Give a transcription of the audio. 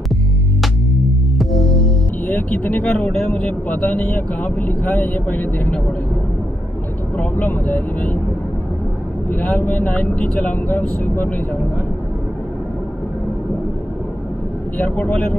ये कितने का रोड है मुझे पता नहीं है, कहाँ पे लिखा है ये पहले देखना पड़ेगा, नहीं तो प्रॉब्लम हो जाएगी भाई। फिलहाल मैं 90 चलाऊंगा, उससे ऊपर नहीं जाऊंगा। एयरपोर्ट वाले रोड।